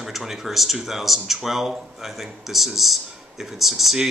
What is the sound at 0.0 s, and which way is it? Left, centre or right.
Speech, centre.